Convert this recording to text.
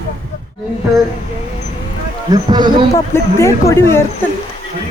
Republic day കൊടി ഉയർത്തൽ.